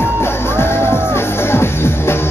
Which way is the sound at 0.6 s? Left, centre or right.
Left.